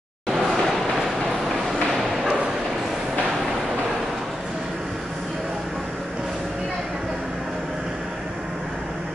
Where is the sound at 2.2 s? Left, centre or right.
Right.